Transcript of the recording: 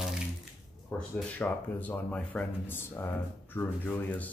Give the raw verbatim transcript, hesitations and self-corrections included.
Um, of course, this shop is on my friends, uh, Drew and Julia's.